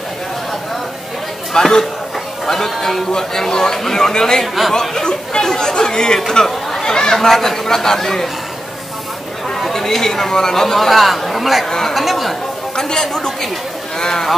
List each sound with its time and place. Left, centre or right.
1.5 s speech: centre
6.4 s chatter: centre
6.9 s speech: left
7.2 s speech: centre
9.7 s speech: centre
12.9 s speech: centre